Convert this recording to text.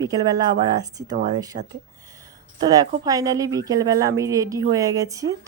বিকেলবেলা আবার আসছি তোমাদের সাথে। তো দেখো ফাইনালি বিকেলবেলা আমি রেডি হয়ে গেছি।